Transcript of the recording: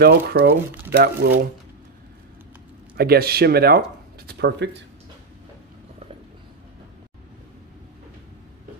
Velcro that will, I guess, shim it out. It's perfect.